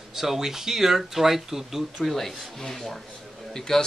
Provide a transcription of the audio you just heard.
So we here try to do 3 layers, no more, because.